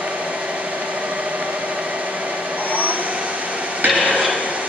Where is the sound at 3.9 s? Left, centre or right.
Right.